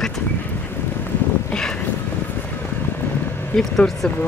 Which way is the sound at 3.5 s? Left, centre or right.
Centre.